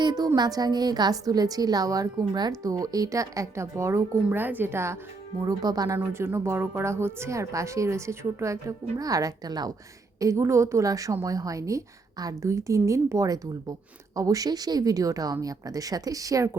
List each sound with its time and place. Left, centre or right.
0.0 s a woman's voice: right
4.3 s speech: right
5.5 s a woman's voice: right
6.1 s speech: right
10.2 s a woman's voice: right